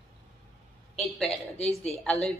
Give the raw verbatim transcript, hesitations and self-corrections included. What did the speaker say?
it better. This is the aloe.